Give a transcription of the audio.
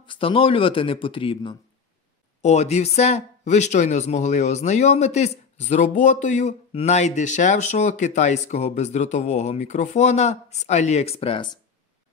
Встановлювати не потрібно. От і все, ви щойно змогли ознайомитись з роботою найдешевшого китайського бездротового мікрофона з AliExpress.